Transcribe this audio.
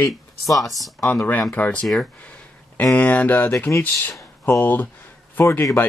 8 slots on the RAM cards here, and they can each hold 4 GB.